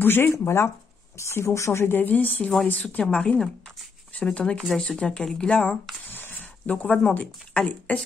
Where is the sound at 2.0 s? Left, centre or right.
Left.